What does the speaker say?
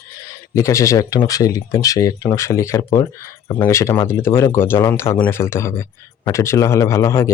লেখা শেষে একটা নকশাই লিখবেন। সেই একটা নকশা লেখার পর আপনাকে সেটা মাদুলিতে ভরে জ্বলন্ত আগুনে ফেলতে হবে। মাটির চুলা হলে ভালো হয়।